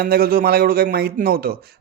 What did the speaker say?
गेलो, मला एवढं काही माहीत नव्हतं.